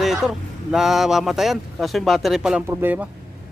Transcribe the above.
Generator na mamatayan. Kaso yung battery pala ang problema.